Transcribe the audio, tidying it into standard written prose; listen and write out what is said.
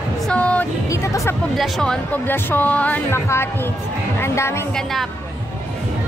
So, dito to sa Poblacion, Makati. Ang daming ganap.